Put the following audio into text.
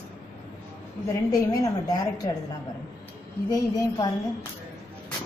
இது ரெண்டையுமே நம்ம டைரக்டாக எழுதலாம் பாருங்கள். இதையும் பாருங்கள்.